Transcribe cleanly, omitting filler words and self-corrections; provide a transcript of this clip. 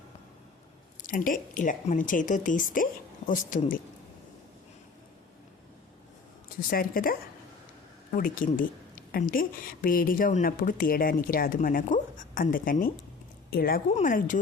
అంటే ఇలా మన చేతితో తీస్తే వస్తుంది. చూసారు కదా, ఉడికింది. అంటే వేడిగా ఉన్నప్పుడు తీయడానికి రాదు మనకు, అందుకని ఎలాగో మనకు.